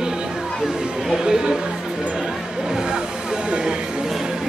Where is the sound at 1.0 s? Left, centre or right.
Centre.